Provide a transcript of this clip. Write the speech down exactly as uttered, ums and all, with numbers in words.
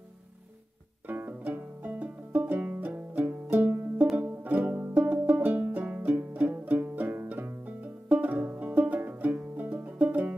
(no speech)